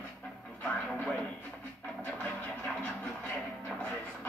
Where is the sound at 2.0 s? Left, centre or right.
Centre.